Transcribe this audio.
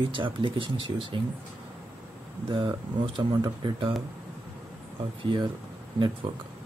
Which application is using the most amount of data of your network.